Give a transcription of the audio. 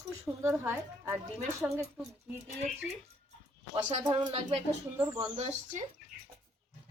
খুব সুন্দর হয়। আর ডিমের সঙ্গে একটু ঘি দিয়েছি, অসাধারণ লাগবে, একটা সুন্দর গন্ধ আসছে।